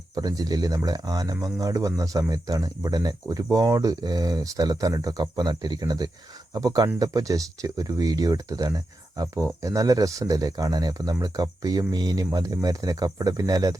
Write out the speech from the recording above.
മലപ്പുറം ജില്ലയിൽ നമ്മളെ ആനമങ്ങാട് വന്ന സമയത്താണ് ഇവിടെ തന്നെ ഒരുപാട് സ്ഥലത്താണ് കേട്ടോ കപ്പ നട്ടിരിക്കുന്നത്. അപ്പോൾ കണ്ടപ്പോൾ ജസ്റ്റ് ഒരു വീഡിയോ എടുത്തതാണ്. അപ്പോൾ നല്ല രസമുണ്ടല്ലേ കാണാൻ. അപ്പോൾ നമ്മൾ കപ്പയും മീനും അതേമാതിരി തന്നെ കപ്പയുടെ പിന്നാലെ.